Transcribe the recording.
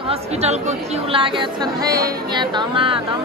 हस्पिटलको क्यू लागेका छन् है, यहाँ धमाधम।